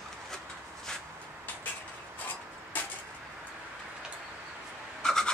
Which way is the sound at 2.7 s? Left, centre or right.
Left.